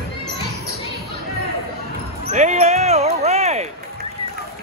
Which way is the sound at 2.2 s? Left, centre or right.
Right.